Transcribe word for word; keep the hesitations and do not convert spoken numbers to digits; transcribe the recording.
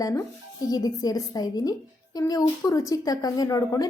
ನಾನು ಈಗ ಇದಕ್ಕೆ ಸೇರಿಸ್ತಾ ಇದ್ದೀನಿ. ನಿಮಗೆ ಉಪ್ಪು ರುಚಿಗೆ ತಕ್ಕಂಗೆ ನೋಡಿಕೊಂಡು.